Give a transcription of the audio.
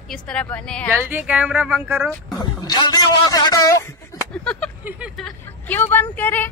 किस तरह बने हैं। जल्दी कैमरा बंद करो, जल्दी वहाँ से हटो। क्यों बंद करें?